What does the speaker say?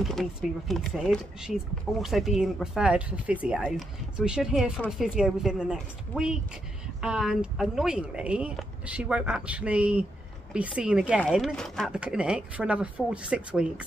It needs to be repeated. She's also being referred for physio, so we should hear from a physio within the next week. And annoyingly, she won't actually be seen again at the clinic for another 4 to 6 weeks.